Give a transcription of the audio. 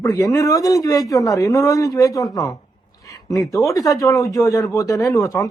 ఇప్పుడు ఎన్ని రోజుల నుంచి వేచి ఉన్నారు, ఎన్ని రోజుల నుంచి వేచి ఉంటున్నావు? నీ తోటి సచివాలయం ఉద్యోగి చనిపోతేనే నువ్వు సొంత.